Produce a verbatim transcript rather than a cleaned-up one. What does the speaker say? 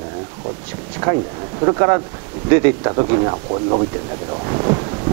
こう近いんだよね。それから出ていった時にはこう伸びてんだけど。